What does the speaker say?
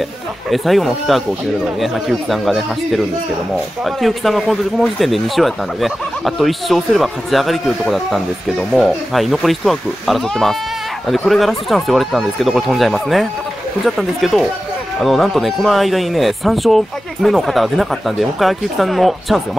最後の一枠を決めるのにね、秋幸さんがね、走ってるんですけども、秋幸さんがこの時点で2勝やったんでね、あと1勝すれば勝ち上がりというところだったんですけども、はい、残り1枠争ってます。なんで、これがラストチャンスと言われてたんですけど、これ飛んじゃいますね。飛んじゃったんですけど、なんとね、この間にね、3勝目の方が出なかったんで、もう一回秋幸さんのチャンスが